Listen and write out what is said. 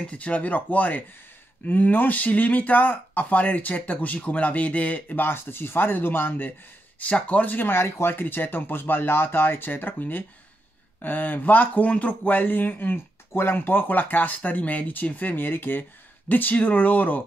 Ce l'ha vero a cuore, non si limita a fare ricetta così come la vede e basta, si fa delle domande, si accorge che magari qualche ricetta è un po' sballata, eccetera, quindi va contro quella un po' con la casta di medici e infermieri che decidono loro.